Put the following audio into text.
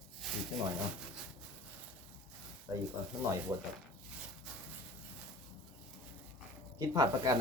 อีกสักหน่อยเนาะ ใส่อีกก่อน มันหน่อยโพดครับ ผิดพลาดประการ